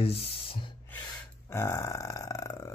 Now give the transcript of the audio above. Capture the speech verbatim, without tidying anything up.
Uh,